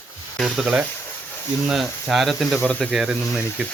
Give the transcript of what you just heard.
സുഹൃത്തുക്കളെ, ഇന്ന് ചാരത്തിന്റെ പുറത്ത് കയറി നിന്ന് എനിക്ക്